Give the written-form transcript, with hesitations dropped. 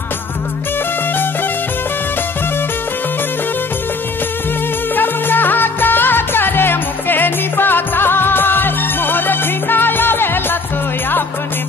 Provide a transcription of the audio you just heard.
कब कहाँ का करे मुके नी बताए, मोर ठिना आवेला तो अपने।